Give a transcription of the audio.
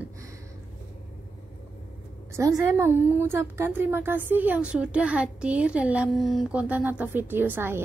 Dan saya mau mengucapkan terima kasih yang sudah hadir dalam konten atau video saya.